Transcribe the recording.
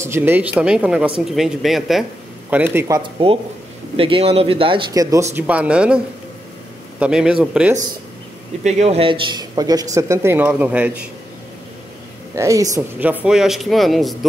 De leite também, que é um negocinho que vende bem até, 44 e pouco. Peguei uma novidade, que é doce de banana, também mesmo preço. E peguei o Red, paguei acho que 79 no Red. É isso, já foi acho que, mano, uns